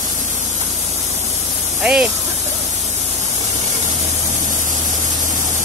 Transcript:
Ahí.